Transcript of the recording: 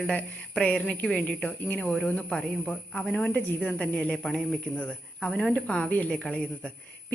പ്രേരണയ്ക്ക് വേണ്ടിയിട്ടോ ഇങ്ങനെ ഓരോന്ന് പറയുമ്പോൾ അവനവന്റെ ജീവിതം തന്നെയല്ലേ പണയം വെക്കുന്നത്, അവനവന്റെ ഭാവിയല്ലേ കളയുന്നത്.